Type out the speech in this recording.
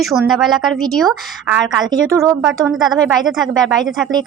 সন্ধ্যাবেলাকার video. আর কালকে যেহেতু রোববার, তোমাদের দাদাভাই বাড়িতে থাকবে, আর বাড়িতে থাকলে।